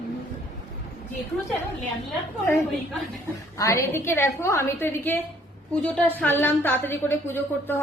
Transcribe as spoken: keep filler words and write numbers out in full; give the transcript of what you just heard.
আর এদিকে দেখো, আমি তো এদিকে পুজোটা সারলাম, তাড়াতাড়ি করে পুজো করতে হয়।